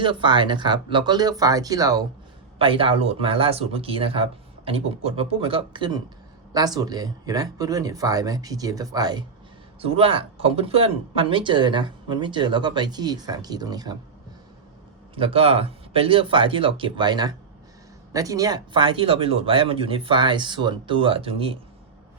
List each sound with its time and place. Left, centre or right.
0.0 s speech: centre
15.1 s speech: centre